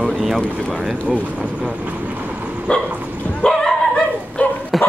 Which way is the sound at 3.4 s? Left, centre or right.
Centre.